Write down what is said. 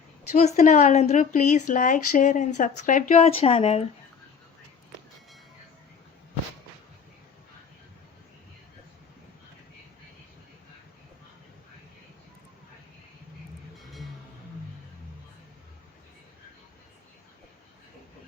చూస్తున్న వాళ్ళందరూ please like, share and subscribe to our channel.